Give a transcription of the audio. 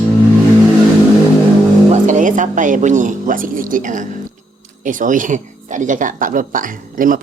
Buat sekali lagi sampai bunyi. Buat sikit-sikit. Ha. Eh, sorry. Tak ada cakap 44. 50.